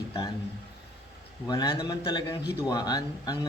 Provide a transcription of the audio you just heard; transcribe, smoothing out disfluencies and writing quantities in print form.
Wala naman talagang hidwaan ang.